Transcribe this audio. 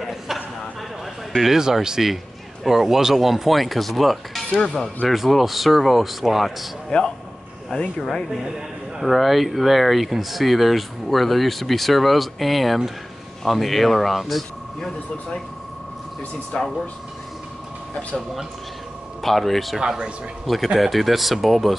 It is RC, or it was at one point, because look. Servos. There's little servo slots. Yeah, I think you're right, man. Right there, you can see there's where there used to be servos and on the ailerons. You know what this looks like? Have you seen Star Wars? Episode 1? Pod Racer. Pod Racer. Look at that, dude. That's Sebulba's.